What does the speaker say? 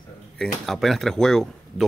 En apenas 3 juegos, 2